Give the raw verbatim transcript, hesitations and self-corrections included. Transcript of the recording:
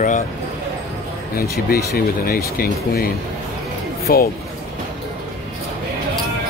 Up, and she beats me with an ace, king, queen. Fold.